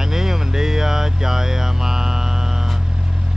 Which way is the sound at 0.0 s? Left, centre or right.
Centre.